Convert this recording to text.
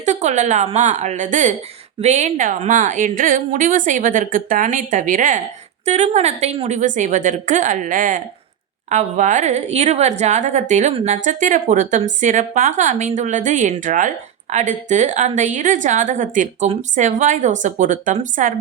கொள்ளலாமா அல்லது வேண்டாமா என்று முடிவு செய்வதற்குத்தானே தவிர திருமணத்தை முடிவு செய்வதற்கு அல்ல. அவ்வாறு இருவர் ஜாதகத்திலும் நட்சத்திர பொருத்தம் சிறப்பாக அமைந்துள்ளது என்றால் அடுத்து அந்த இரு ஜாதகத்திற்கும் செவ்வாய் தோஷ பொருத்தம், சர்ப.